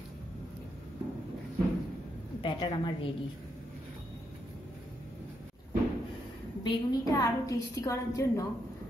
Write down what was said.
Batter আমার ready. বেগুনিটা আরও tasty করার জন্য।